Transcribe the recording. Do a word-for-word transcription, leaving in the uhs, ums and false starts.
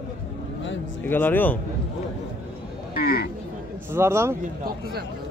Egalari yo'qmi? Sizlardami? To'qqizdan.